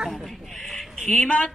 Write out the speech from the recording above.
決まっ。